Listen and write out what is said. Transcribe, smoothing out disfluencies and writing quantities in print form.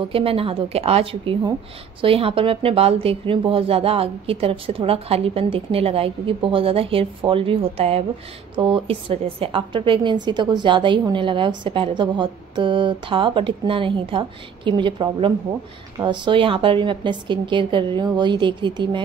के मैं नहा धो के आ चुकी हूँ। सो यहाँ पर मैं अपने बाल देख रही हूँ, बहुत ज़्यादा आगे की तरफ से थोड़ा खालीपन दिखने लगा है, क्योंकि बहुत ज़्यादा हेयर फॉल भी होता है अब, तो इस वजह से आफ्टर प्रेगनेंसी तो कुछ ज़्यादा ही होने लगा है। उससे पहले तो बहुत था बट इतना नहीं था कि मुझे प्रॉब्लम हो। सो यहाँ पर अभी मैं अपना स्किन केयर कर रही हूँ, वही देख रही थी मैं।